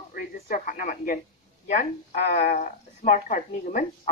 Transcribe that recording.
register ka·na man·gen. Ian smart card-ni gimin.